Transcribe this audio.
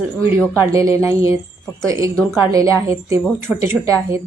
Video काढलेले नाही आहेत, फक्त एक दोन काढलेले आहेत, ते बहुत छोटे छोटे आहेत.